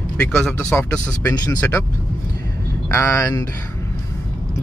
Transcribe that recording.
because of the softer suspension setup. And